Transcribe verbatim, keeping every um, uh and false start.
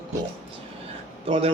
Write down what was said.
তোমাদের।